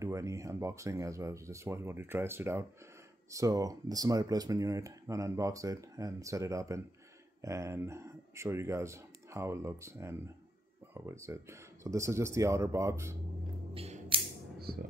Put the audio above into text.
Do any unboxing as well. Just want to test it out. So this is my replacement unit. I'm gonna unbox it and set it up and show you guys how it looks and how is it. So this is just the outer box. So.